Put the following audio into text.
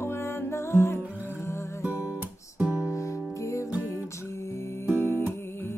When I rise, give me Jesus.